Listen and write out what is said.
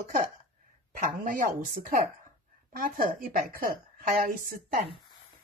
克，糖呢要50克，butter 100克，还要一只蛋。